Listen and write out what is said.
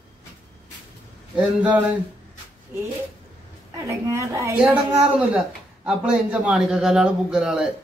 എന്താണ്? ഇടങ്ങാറൊന്നുമില്ല. അപ്പളെ എന്റെ മാണിക്കക്കല്ലാള് പുക്കലാളെ.